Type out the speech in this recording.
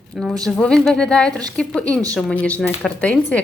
Ну, вживу він виглядає трошки по-іншому, ніж на картинці.